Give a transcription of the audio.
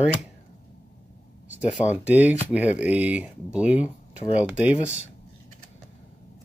Stefon Diggs. We have a blue Terrell Davis.